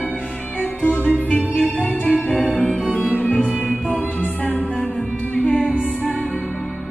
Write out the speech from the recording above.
É tudo, enfim, que tem de belo, tudo resplendor de santa natureza.